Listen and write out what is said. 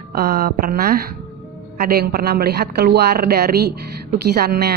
Pernah ada yang pernah melihat keluar dari lukisannya.